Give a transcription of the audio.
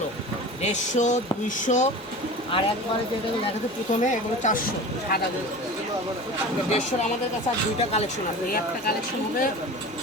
150, 200, আর একবারে যেটা লেখাতে প্রথমে এগুলো 400 সাদাগুলো। 150-র আমাদের কাছে আর দুইটা কালেকশন আছে। এই একটা কালেকশন হবে।